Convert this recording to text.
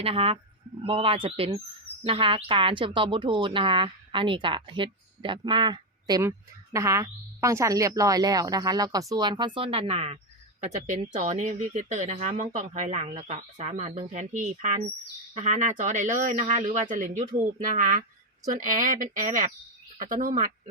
นะคะบ่ว่าจะเป็นนะคะ การเชื่อมต่อบลูทูธนะคะ อันนี้ก็เฮ็ดแบบมาเต็มนะคะ ฟังก์ชันเรียบร้อยแล้วนะคะ แล้วก็ส่วนคอนโซลด้านหน้าก็จะเป็นจอ navigator นะคะ มองกล้องถอยหลังแล้วก็สามารถเบิ่งแผนที่ผ่านนะคะ หน้าจอได้เลยนะคะ หรือว่าจะเล่น YouTube นะคะ ส่วนแอร์เป็นแอร์แบบอัตโนมัติ